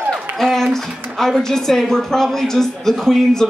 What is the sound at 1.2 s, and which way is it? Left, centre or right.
A woman's voice, centre.